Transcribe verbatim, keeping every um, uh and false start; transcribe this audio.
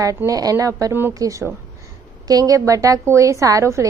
ચાટને એના પર મૂકીશું, કેમ કે બટાકું એ સારો ફ્લેવર.